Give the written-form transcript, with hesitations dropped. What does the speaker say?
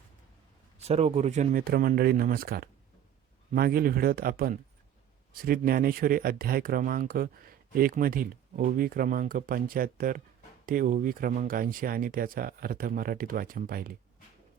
सर्व गुरुजन मित्रमंडळी नमस्कार. मागील व्हिडिओत आपण श्री ज्ञानेश्वरी अध्याय क्रमांक 1 मधील ओवी क्रमांक 75 ते ओवी क्रमांक 80 आणि त्याचा अर्थ मराठीत वाचन पाहिले.